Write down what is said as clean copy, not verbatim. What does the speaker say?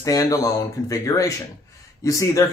Standalone configuration. You see, there